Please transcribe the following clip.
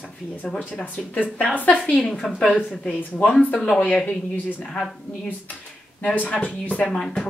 For years. I watched it last week. That's the feeling from both of these. One's the lawyer who knows how to use their mind.